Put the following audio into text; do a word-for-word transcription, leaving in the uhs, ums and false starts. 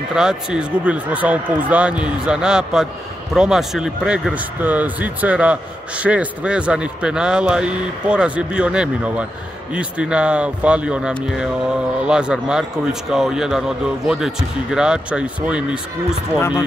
Koncentracije, izgubili smo samopouzdanje i za napad, promašili pregršt zicera, šest vezanih penala i poraz je bio neminovan. Istina, falio nam je Lazar Marković kao jedan od vodećih igrača i svojim iskustvom i